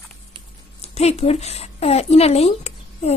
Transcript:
Paper in a link.